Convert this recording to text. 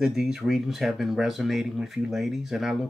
that these readings have been resonating with you ladies, and I look